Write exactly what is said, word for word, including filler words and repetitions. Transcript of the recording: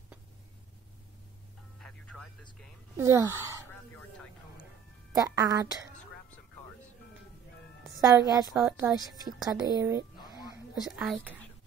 Have you tried this game? The, Scrapyard Tycoon. the ad. Scrap some cars. Sorry guys for noise if you can hear it, because I can.